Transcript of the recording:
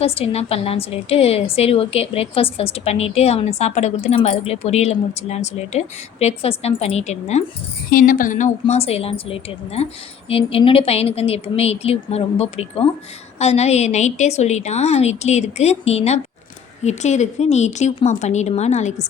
Breakfast என்ன பண்ணலான்னு சொல்லிட்டு, சரி okay breakfast first பண்ணிவிட்டு அவனை சாப்பாடை கொடுத்து நம்ம அதுக்குள்ளேயே பொரியலை முடிச்சிடலான்னு சொல்லிட்டு பிரேக்ஃபாஸ்ட் தான் பண்ணிகிட்டு இருந்தேன். என்ன பண்ணலான்னா உப்புமா செய்யலான்னு சொல்லிட்டு இருந்தேன். என்னுடைய பையனுக்கு வந்து எப்போவுமே இட்லி உப்புமா ரொம்ப பிடிக்கும். அதனால நைட்டே சொல்லிட்டான், இட்லி இருக்குது, நீ என்ன இட்லி இருக்குது, நீ இட்லி உப்புமா பண்ணிவிடுமா, நாளைக்கு.